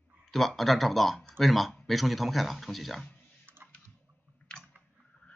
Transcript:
对吧？啊，这找不到，为什么？没重启 Tomcat 啊，重启一下。